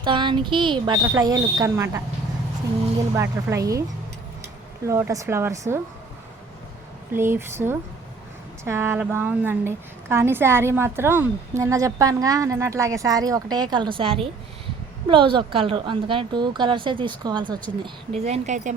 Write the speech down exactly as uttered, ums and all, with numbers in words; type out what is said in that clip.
మొత్తానికి బటర్ఫ్లైయే లుక్ అనమాట. Single butterfly, lotus flowers, leaves, చాలా బాగుందండి. కానీ శారీ మాత్రం నిన్న చెప్పానుగా, నిన్నట్లాగే శారీ ఒకటే కలర్ శారీ, బ్లౌజ్ ఒక కలరు, అందుకని టూ కలర్సే తీసుకోవాల్సి వచ్చింది. డిజైన్కి అయితే.